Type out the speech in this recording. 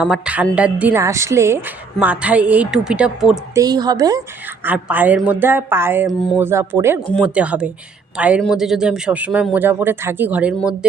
আমার ঠান্ডার দিন আসলে মাথায় এই টুপিটা পরতেই হবে, আর পায়ের মধ্যে পায়ে মোজা পরে ঘুমোতে হবে। পায়ের মধ্যে যদি আমি সবসময় মোজা পরে থাকি ঘরের মধ্যে।